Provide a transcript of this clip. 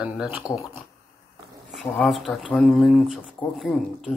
And let's cook. So after 20 minutes of cooking, this